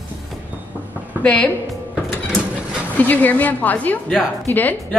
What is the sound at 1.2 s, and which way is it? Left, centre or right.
Speech, centre.